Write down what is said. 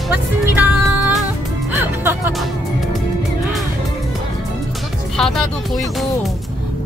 왔습니다. 바다도 보이고.